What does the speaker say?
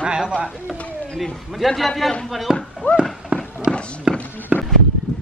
Ai, ꞌcọ. Đi. Điên, điên, điên.